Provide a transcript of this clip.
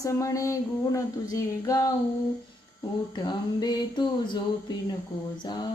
म्हणे गुण तुझे गाऊ, उठ अंबे तू झोपी नको जाऊ.